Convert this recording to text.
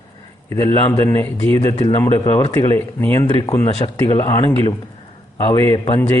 ഇതെല്ലാം തന്നെ ജീവിതത്തിൽ നമ്മുടെ പ്രവൃത്തികളെ നിയന്ത്രിക്കുന്ന ശക്തികൾ ആണെങ്കിലും അവയെ പഞ്ച